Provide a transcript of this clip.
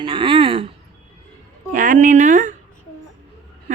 ಯಾರು ನೀನು?